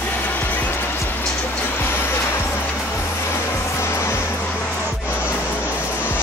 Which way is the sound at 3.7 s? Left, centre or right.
Left.